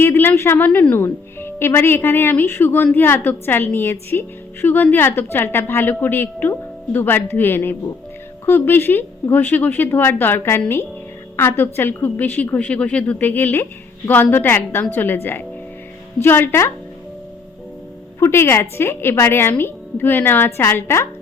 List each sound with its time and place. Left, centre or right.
0.0 s a woman's voice: left
18.2 s speech: left